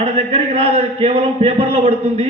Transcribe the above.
మన దగ్గరికి రాదు, అది కేవలం పేపర్లో పడుతుంది.